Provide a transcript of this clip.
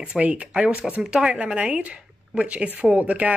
Next week. I also got some diet lemonade, which is for the girls.